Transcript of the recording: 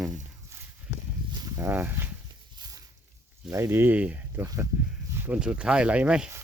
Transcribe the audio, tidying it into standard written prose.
ไหลดี ต้นสุดท้ายไหลไหม